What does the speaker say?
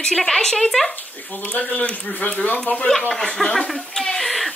Ik zie lekker ijsje eten. Ik vond het een lekker lunchbuffet, Luan. Papa heeft het alvast gedaan.